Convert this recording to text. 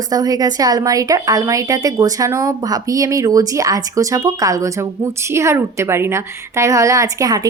অবস্থা হয়ে গেছে আলমারিটাতে গোছানো ভাবি আমি রোজই আজ গোছাবো কাল গোছাবো, গুছিয়ে আর উঠতে পারি না। তাই ভাবলাম আজকে হাটে।